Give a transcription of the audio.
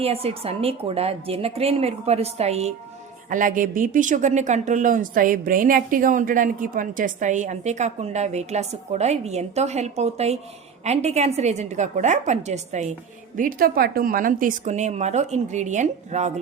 Acids అన్నీ కూడా జీర్ణక్రియను మెరుగుపరుస్తాయి. అలాగే బీపీ షుగర్ని కంట్రోల్లో ఉంచుతాయి. బ్రెయిన్ యాక్టివ్గా ఉండడానికి పనిచేస్తాయి. అంతేకాకుండా వెయిట్ లాస్కి కూడా ఇవి ఎంతో హెల్ప్ అవుతాయి. యాంటీ క్యాన్సర్ ఏజెంట్గా కూడా పనిచేస్తాయి. వీటితో పాటు మనం తీసుకునే మరో ఇంగ్రీడియంట్ రాగులు.